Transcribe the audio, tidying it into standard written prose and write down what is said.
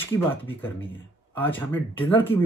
की बात भी करनी है, आज हमें डिनर की भी।